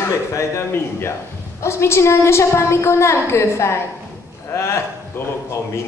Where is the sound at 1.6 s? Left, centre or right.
Left.